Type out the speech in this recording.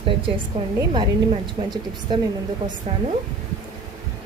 Subscribe చేసుకోండి. మరిన్ని మంచి మంచి టిప్స్తో మీ ముందుకు వస్తాను.